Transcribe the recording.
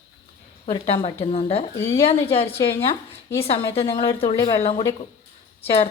ഉരുട്ടാൻ പറ്റുന്നുണ്ട്. ഇല്ല എന്ന് വിചാരിച്ചു കഴിഞ്ഞാൽ ഈ സമയത്ത് നിങ്ങളൊരു തുള്ളി വെള്ളം കൂടി ചേർത്ത്.